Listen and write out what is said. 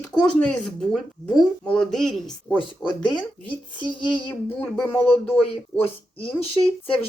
Від кожної з бульб був молодий ріст. Ось один від цієї бульби молодої, ось інший, це вже